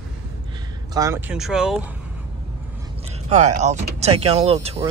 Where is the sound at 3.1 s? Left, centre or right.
Centre.